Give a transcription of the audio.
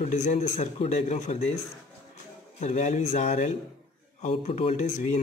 To design the circuit diagram for this, the value is RL, output voltage V0.